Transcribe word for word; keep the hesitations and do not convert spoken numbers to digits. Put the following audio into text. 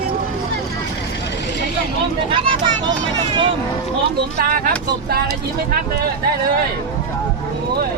ไม่ต้องก้มเลยครับไม่ต้องก้มไม่ต้องก้มมองหลวงตาครับสบตาแล้วยิ้มให้ท่านเลยได้เลย โอ้ย